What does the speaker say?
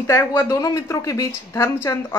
तय हुआ दोनों मित्रों के बीच, धर्मचंद और